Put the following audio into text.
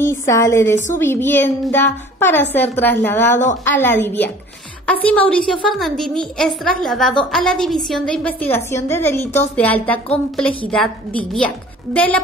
Sale de su vivienda para ser trasladado a la DIVIAC. Así, Mauricio Fernandini es trasladado a la División de Investigación de Delitos de Alta Complejidad, DIVIAC, de la